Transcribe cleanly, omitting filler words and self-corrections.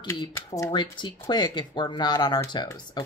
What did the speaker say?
pretty quick if we're not on our toes.